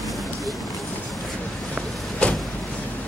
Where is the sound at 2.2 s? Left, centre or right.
Centre.